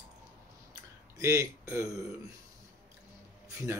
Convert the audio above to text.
Et finalement,